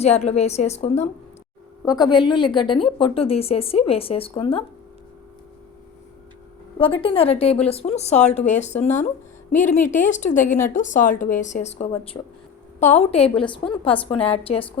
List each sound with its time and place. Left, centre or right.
0.0 s a woman's voice: left
1.8 s a woman's voice: centre
6.7 s a woman's voice: left